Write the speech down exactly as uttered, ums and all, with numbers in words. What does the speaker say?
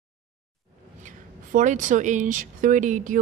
forty-two inch three D dual.